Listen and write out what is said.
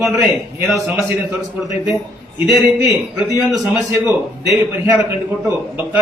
ಏನಾದ್ರು ಸಮಸ್ಯೆ ಇದೆ ಅಂತ ತೋರಿಸ್ಕೊಡ್ತೈತೆ. ಇದೇ ರೀತಿ ಪ್ರತಿಯೊಂದು ಸಮಸ್ಯೆಗೂ ದೇವಿ ಪರಿಹಾರ ಕಂಡುಕೊಟ್ಟು ಭಕ್ತ.